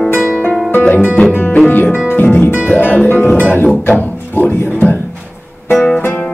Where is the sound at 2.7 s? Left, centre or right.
Left.